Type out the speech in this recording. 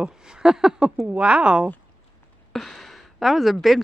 Wow. That was a big